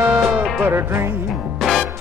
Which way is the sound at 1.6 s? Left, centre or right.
Centre.